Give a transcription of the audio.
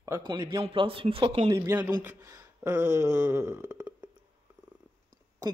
Voilà, qu'on est bien en place. Une fois qu'on est bien donc